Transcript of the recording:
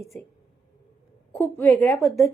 खूप वेगळ्या पद्धती.